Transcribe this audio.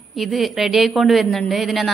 ഇത് റെഡി ആയിക്കൊണ്ട് വരുന്നുണ്ട്. ഇതിനെ.